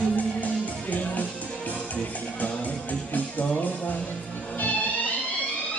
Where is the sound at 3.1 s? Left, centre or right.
Left.